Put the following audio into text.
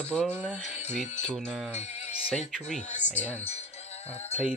With Tuna Century. Ayan. Plate.